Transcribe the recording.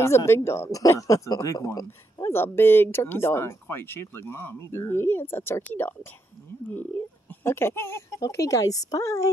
He's a big dog. That's a big one. That's a big turkey dog. It's not quite shaped like Mom either. Yeah, it's a turkey dog. Yeah. Okay. Okay, guys. Bye.